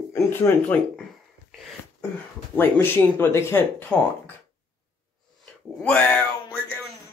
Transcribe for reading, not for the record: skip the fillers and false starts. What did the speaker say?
Instruments like machines, but they can't talk. Well, we're going.